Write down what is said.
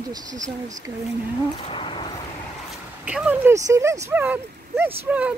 Just as I was going out. Come on, Lucy, let's run. Let's run.